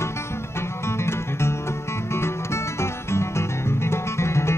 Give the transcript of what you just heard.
(no speech)